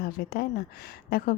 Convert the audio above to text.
হবে, তাই না? দেখো।